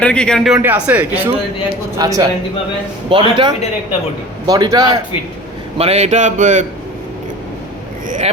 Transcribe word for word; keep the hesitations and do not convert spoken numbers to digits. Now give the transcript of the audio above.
এটার কি guarantee warranty আছে কিছু? এক বছরের আচ্ছা। গ্যারান্টি পাবেন। বডিটা? আট ফিটের একটা বডি। বডিটা আট ফিট। মানে এটা।